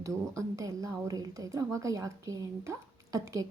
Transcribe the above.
ಅಂತ ಎಲ್ಲ ಅವ್ರು ಹೇಳ್ತಾಯಿದ್ರು. ಅವಾಗ ಯಾಕೆ ಅಂತ ಅತ್ತಿಗೆ.